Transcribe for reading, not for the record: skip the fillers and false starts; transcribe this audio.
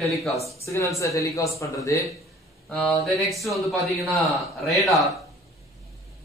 Telecast, சிக்னல்ஸை telecast பண்றது. Next வந்து பாத்தீங்கன்னா ரேடார்.